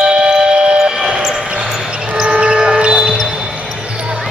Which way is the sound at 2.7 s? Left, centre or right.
Right.